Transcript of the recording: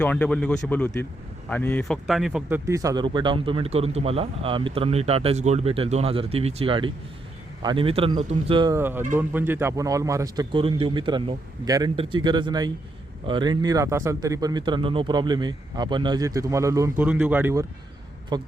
On table negotiable होतील आणि फक्त आणि फक्त 30,000 रुपये डाऊन पेमेंट करून तुम्हाला मित्रांनो, ही टाटा एस गोल्ड भेटेल, 2023ची गाडी. आणि मित्रांनो, तुमचं लोन पण जे ते आपण ऑल महाराष्ट्र करून देऊ. मित्रांनो, गॅरंटरची गरज नाही. रेंटनी राहत असाल तरी पण मित्रांनो, नो प्रॉब्लेम आहे. आपण जे ते तुम्हाला लोन करून देऊ गाडीवर फक्त.